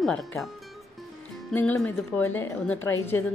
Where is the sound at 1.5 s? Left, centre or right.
Centre.